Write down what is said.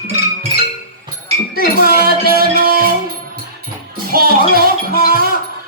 ได้มาเจอน้อง ขอร้องท้า